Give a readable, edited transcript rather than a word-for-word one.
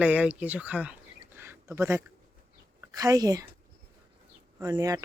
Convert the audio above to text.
આવી ગઈ જો ખાવા, તો બધા ખાઈ છે. અને આ.